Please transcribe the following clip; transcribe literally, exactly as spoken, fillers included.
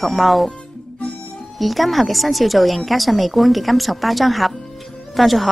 服務。以金盒嘅生肖造型加上美觀嘅金屬包裝盒，當做可。